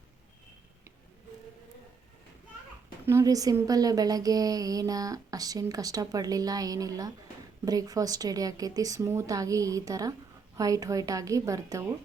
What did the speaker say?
ನೋಡಿರಿ, ಸಿಂಪಲ್ ಬೆಳಗ್ಗೆ ಏನು ಅಷ್ಟೇನು ಕಷ್ಟಪಡಲಿಲ್ಲ, ಏನಿಲ್ಲ. ಬ್ರೇಕ್ಫಾಸ್ಟ್ ರೆಡಿ ಆಕೈತಿ. ಸ್ಮೂತಾಗಿ ಈ ಥರ ವೈಟ್ ವೈಟಾಗಿ ಬರ್ತವೆ.